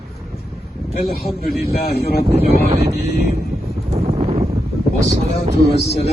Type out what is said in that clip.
Elhamdülillahi Rabbil alemin. Vessalatu vesselam.